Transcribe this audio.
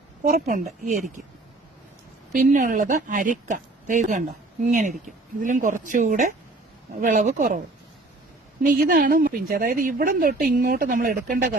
ഉറപ്പുണ്ട് ഈ അരിക്ക്. പിന്നുള്ളത് അരിക്ക. ഇത് കണ്ടോ, ഇങ്ങനെ ഇരിക്കും. ഇതിലും കുറച്ചുകൂടെ വിളവ് കുറവ്. ഇനി ഇതാണ് പിഞ്ച്. അതായത് ഇവിടം തൊട്ട് ഇങ്ങോട്ട് നമ്മൾ എടുക്കേണ്ട.